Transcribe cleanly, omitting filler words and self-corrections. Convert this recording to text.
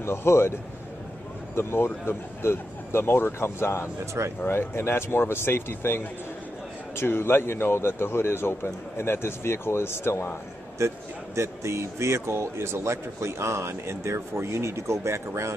The hood, the motor comes on. That's right. All right, and that's more of a safety thing to let you know that the hood is open and that this vehicle is still on. That the vehicle is electrically on, and therefore you need to go back around.